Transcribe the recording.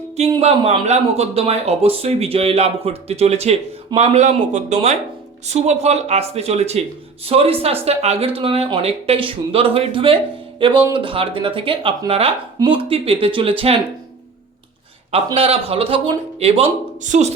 কিংবা মামলা মোকদ্দমায় অবশ্যই বিজয় লাভ ঘটতে চলেছে। মামলা মোকদ্দমায় শুভ ফল আসতে চলেছে। শরীর স্বাস্থ্য আগের তুলনায় অনেকটাই সুন্দর হয়ে উঠবে এবং ধার দেনা থেকে আপনারা মুক্তি পেতে চলেছেন। আপনারা ভালো থাকুন এবং সুস্থ।